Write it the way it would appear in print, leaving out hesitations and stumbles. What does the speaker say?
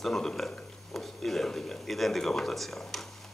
Tenuto Bergamo. Identica, identica votazione.